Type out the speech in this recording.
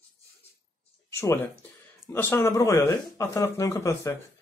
Şu bolýar. Indi aşagyna bir goýaly, atanaklaryny köpeltsek.